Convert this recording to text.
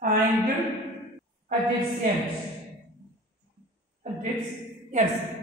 Angle at its ends. At its ends.